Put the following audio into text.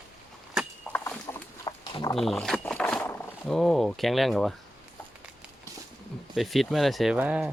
นี่ โอ้ แข็งแรงเหรอวะ ไปฟิตมาแล้วเสวะ